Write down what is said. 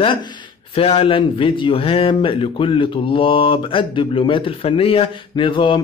ده فعلا فيديو هام لكل طلاب الدبلومات الفنية نظام.